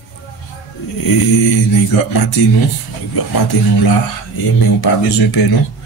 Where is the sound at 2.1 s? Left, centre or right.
Left.